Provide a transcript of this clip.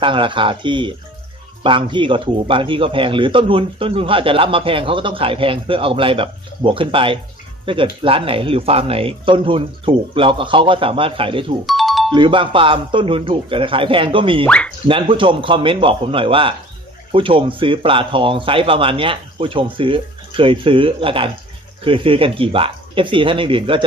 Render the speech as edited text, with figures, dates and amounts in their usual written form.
ตั้งราคาที่ บางที่ก็ถูกบางที่ก็แพงหรือต้นทุนเขาอาจจะรับมาแพงเขาก็ต้องขายแพงเพื่อเอากำไรแบบบวกขึ้นไปถ้าเกิดร้านไหนหรือฟาร์มไหนต้นทุนถูกเขาก็สามารถขายได้ถูกหรือบางฟาร์มต้นทุนถูกแต่ขายแพงก็มีนั้นผู้ชมคอมเมนต์บอกผมหน่อยว่า ผู้ชมซื้อปลาทองไซส์ประมาณเนี้ยผู้ชมซื้อเคยซื้อแล้วกันเคยซื้อกันกี่บาท FC ท่านอื่นๆก็จะ